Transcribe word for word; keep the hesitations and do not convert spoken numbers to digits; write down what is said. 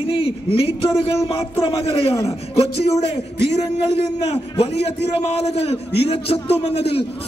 ഇനി മീറ്ററുകൾ മാത്രം അകലെയാണ്. കൊച്ചിയുടെ തീരങ്ങളിൽ നിന്ന് വലിയ തിരമാലകൾ ഇരച്ചെത്തുമെന്നതിൽ.